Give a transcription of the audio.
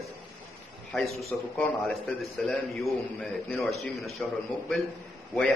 حيث ستقام على استاد السلام يوم 22 من الشهر المقبل.